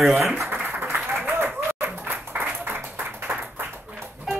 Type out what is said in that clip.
Everyone.